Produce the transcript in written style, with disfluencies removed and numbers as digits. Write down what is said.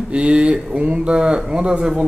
E uma das